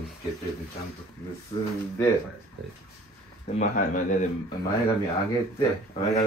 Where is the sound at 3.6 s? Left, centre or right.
Left.